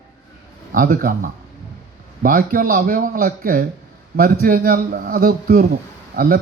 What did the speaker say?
അത് കണ്ണ. ബാക്കിയുള്ള അവയവങ്ങളൊക്കെ മരിച്ചു കഴിഞ്ഞാൽ അത് തീർന്നു. അല്ല.